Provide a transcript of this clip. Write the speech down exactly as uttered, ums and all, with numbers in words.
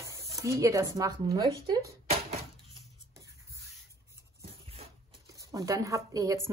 wie ihr das machen möchtet. Und dann habt ihr jetzt